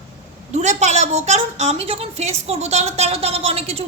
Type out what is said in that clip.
দূরে পালাবো। কারণ আমি যখন ফেস করবো তাহলে তারা তো আমাকে অনেক কিছু।